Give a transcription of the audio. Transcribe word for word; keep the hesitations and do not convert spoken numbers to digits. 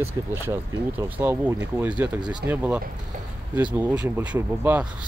Детской площадке утром. Слава богу, никого из деток здесь не было. Здесь был очень большой бабах.